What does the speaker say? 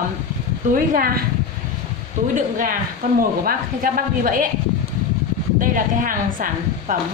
Túi gà, túi đựng gà, con mồi của bác khi các bác đi bẫy ấy. Đây là cái hàng sản phẩm.